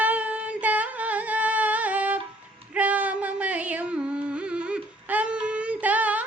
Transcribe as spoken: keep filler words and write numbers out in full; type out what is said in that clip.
అంతా రామమయం అంతా.